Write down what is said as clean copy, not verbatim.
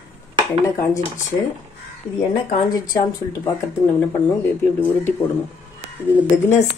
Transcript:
எண்ணெய் காஞ்சிடுச்சு. இது எண்ணெய் காஞ்சிடுச்சான்னு சொல்லிட்டு பார்க்கறதுக்கு நம்ம என்ன பண்ணணும், எப்படி இப்படி உருட்டி போடணும். இது இந்த பிகினர்ஸ்.